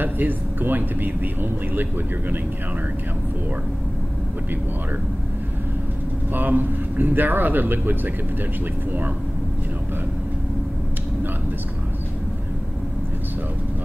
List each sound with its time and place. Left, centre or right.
0.0 s speech: right
6.3 s speech: right